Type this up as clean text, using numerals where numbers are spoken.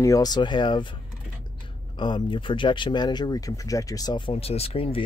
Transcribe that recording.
You also have your projection manager where you can project your cell phone to the screen via